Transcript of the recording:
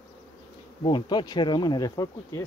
Bun, tot ce rămâne de făcut este